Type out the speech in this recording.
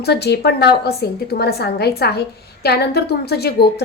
जे पण नाव असेल ते तुम्हाला सांगायचं आहे. त्यानंतर तुमचं जे गोत्र.